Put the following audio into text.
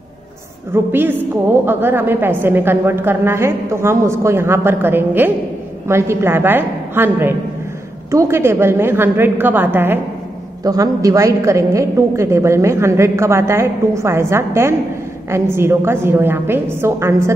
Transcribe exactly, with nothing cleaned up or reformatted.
Rupees को अगर हमें पैसे में कन्वर्ट करना है तो हम उसको यहाँ पर करेंगे multiply by hundred. To के टेबल में हंड्रेड कब आता है, तो हम डिवाइड करेंगे टू के टेबल में हंड्रेड कब आता है, टू फाइव ज़ा ten and zero का जीरो यहाँ पे। So answer.